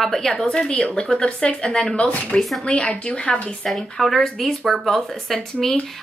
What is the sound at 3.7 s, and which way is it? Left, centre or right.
Speech, centre.